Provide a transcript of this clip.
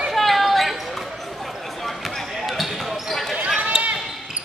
Try, Ollie.